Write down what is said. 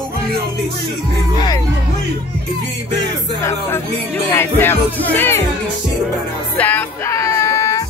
Me on this shit, nigga. If you ain't been outside long as me, you can't tell me shit. Shit about outside. Southside.